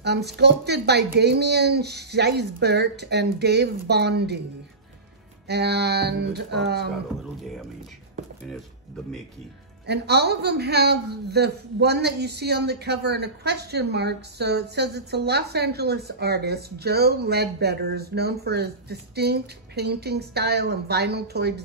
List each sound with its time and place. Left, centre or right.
0.0 s a man's voice: right
5.5 s a man's voice: right
9.8 s a man's voice: right